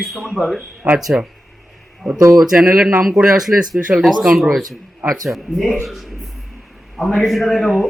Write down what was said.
Discount পাবে। আচ্ছা, তো চ্যানেলের নাম করে আসলে স্পেশাল ডিসকাউন্ট রয়েছে। আচ্ছা। নেক্সট আপনাকে যেটা দেখাবো।